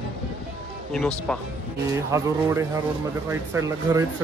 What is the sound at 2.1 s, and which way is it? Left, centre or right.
Speech, centre.